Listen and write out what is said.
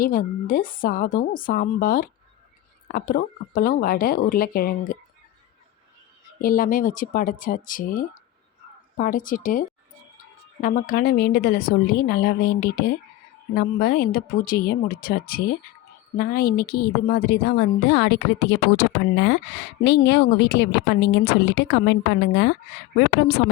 வந்து சாதம், சாம்பார், அப்புறம் அப்பளம், வடை, உருளைக்கிழங்கு எல்லாமே வச்சு படைச்சாச்சு. படைச்சிட்டு நமக்கான வேண்டுதலை சொல்லி நல்லா வேண்டிட்டு நம்ம இந்த பூஜையை முடித்தாச்சு. நான் இன்றைக்கி இது மாதிரி தான் வந்து ஆடி கிருத்திகை பூஜை பண்ணேன். நீங்கள் உங்கள் வீட்டில் எப்படி பண்ணீங்கன்னு சொல்லிவிட்டு கமெண்ட் பண்ணுங்கள். விழுப்புரம் சமையல்.